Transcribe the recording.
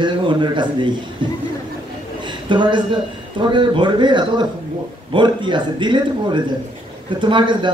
অন্যের কাছে দেই, তোমার কাছে তো তোমার কাছে ভরবে না, তোমার ভর্তি আছে, দিলে তো ভরে যাবে, তো তোমার কাছে।